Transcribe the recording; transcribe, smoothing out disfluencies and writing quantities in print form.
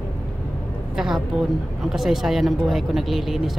Kahapon, ang kasaysayan ng buhay ko, naglilinis.